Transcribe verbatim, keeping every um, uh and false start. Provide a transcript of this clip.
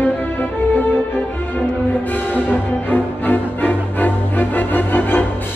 (no speech)